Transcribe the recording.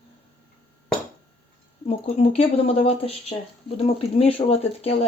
Муки будемо давати ще. Будемо підмішувати таке.